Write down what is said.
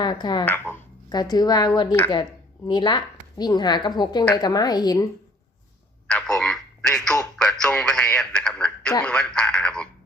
ค่ะ ครับผม ก็ถือว่างวดนี้ก็นี่ละวิ่งหากับหกจังใดก็มาให้เห็น ครับผมเลขธูปก็ส่งไปให้แอดนะครับนะจุดมือวันพระครับผม